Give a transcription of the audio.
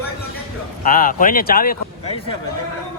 હા, કોઈને ચાવી કઈ છે ભાઈ?